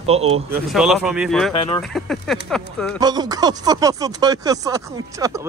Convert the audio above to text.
Oh oh, you have a dollar for me, for a penner. Warum kaufst du immer so teure Sachen? Aber